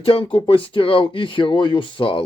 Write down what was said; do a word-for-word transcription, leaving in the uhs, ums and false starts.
Тянку постирав і херою сало.